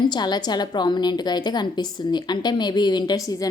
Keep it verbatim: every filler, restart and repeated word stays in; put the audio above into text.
చాలా చాలా ప్రామినెంట్గా అయితే కనిపిస్తుంది. అంటే maybe winter season.